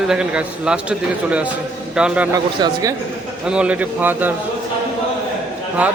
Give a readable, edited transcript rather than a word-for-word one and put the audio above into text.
দেখেন গাইস, লাস্টের দিকে চলে আসছে। ডাল রান্না করছে আজকে। আমি অলরেডি ভাত আর ভাত।